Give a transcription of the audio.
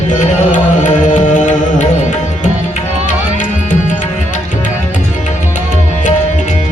(no speech)